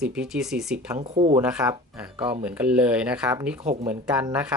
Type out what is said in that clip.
PG 40 ทั้งคู่นะครับก็เหมือนกันเลยนะครับ nic 6 เหมือนกันนะครั